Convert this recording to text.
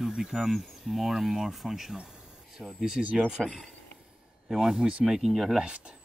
To become more and more functional. So this is your friend, the one who is making your life.